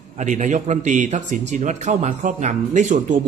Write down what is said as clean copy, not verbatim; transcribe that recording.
อดีตนายกรัฐมนตรีทักษิณชินวัตรเข้ามาครอบงำในส่วนตัว